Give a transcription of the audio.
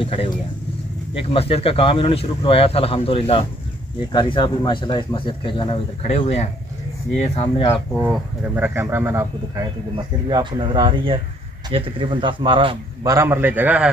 खड़े हुए हैं। एक मस्जिद का काम इन्होंने शुरू करवाया था अल्हम्दुलिल्लाह। ये कारी साहब भी माशाल्लाह इस मस्जिद के जो है ना इधर खड़े हुए हैं। ये सामने आपको अगर मेरा कैमरामैन आपको दिखाए तो ये मस्जिद भी आपको नज़र आ रही है। ये तकरीबन 10-12 मरले जगह है।